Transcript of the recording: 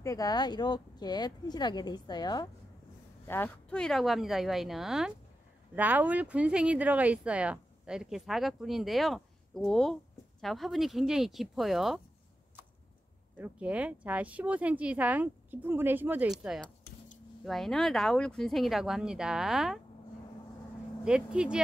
대가 이렇게 튼실하게 돼 있어요. 자, 흑토이라고 합니다. 이 아이는 라울 군생이 들어가 있어요. 자, 이렇게 사각분인데요. 오, 자, 화분이 굉장히 깊어요. 이렇게 자, 15cm 이상 깊은 분에 심어져 있어요. 이 아이는 라울 군생이라고 합니다. 레티지아.